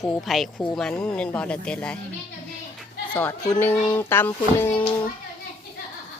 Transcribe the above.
คู่ไผคู่มันแม่นบ่ แล้วแต่ละ สอดผู้หนึ่ง ตำผู้หนึ่ง